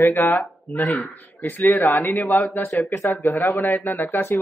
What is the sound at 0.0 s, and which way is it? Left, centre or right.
Speech, left.